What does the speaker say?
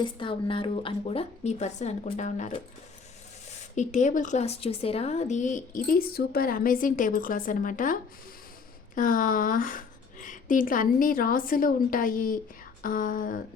చేస్తూ ఉన్నారు అని కూడా మీ పర్సన్ అనుకుంటా ఉన్నారు. ఈ టేబుల్ క్లాత్ చూసారా? ఇది super amazing table cloth అనమాట. దీంట్లో అన్ని రాసులు ఉంటాయి.